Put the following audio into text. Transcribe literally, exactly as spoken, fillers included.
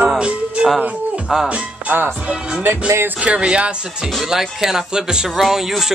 Uh, uh, uh, uh. Nickname's Curiosity. You like, can I flip it, Sharon? You should.